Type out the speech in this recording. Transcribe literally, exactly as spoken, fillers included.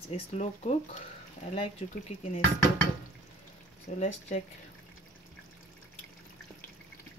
A slow cook. I like to cook it in a slow cook. So let's check.